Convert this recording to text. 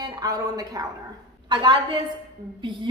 Out on the counter. I got this